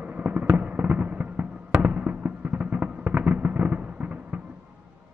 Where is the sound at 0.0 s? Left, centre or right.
Right.